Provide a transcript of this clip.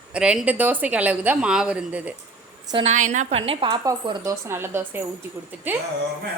2 தோசைக்கு அளவுக்கு தான் மாவு இருந்தது. ஸோ நான் என்ன பண்ணேன், பாப்பாவுக்கு ஒரு தோசை நல்ல தோசையை ஊற்றி கொடுத்துட்டு.